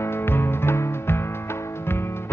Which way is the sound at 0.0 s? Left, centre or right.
Left.